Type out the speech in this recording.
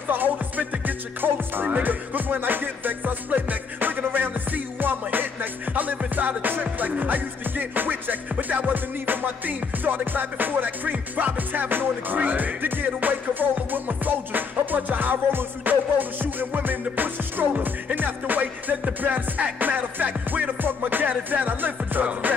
I hold a spit to get your cold split, nigga. Cause when I get vexed, I split neck. Looking around to see who I'ma hit next. I live inside a triplex. I used to get with checks, but that wasn't even my theme. Started clapping for that cream. Robbing tavern on the green. To get away Corolla with my soldiers. A bunch of high rollers who throw boulders, shooting women to push strollers. And that's the way that the baddest act. Matter of fact, where the fuck my gat is at? I live for drugs and rap.